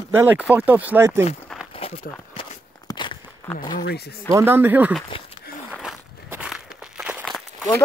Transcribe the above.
That like fucked up slide thing. Fucked up. No, no racist. Run down the hill. Run.